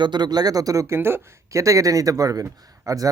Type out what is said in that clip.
যতটুকু লাগে ততটুকু কিন্তু কেটে কেটে নিতে পারবেন। আর যারা